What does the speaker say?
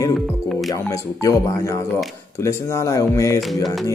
လို့အကိုရောင်းမယ်ဆိုပြောပါညာဆိုတော့သူလည်းစဉ်းစားလိုက်အောင်မဲဆိုပြီးတော့2